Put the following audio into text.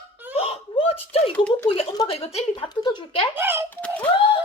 와, 진짜 이거 먹고 이게 엄마가 이거 젤리 다 뜯어줄게.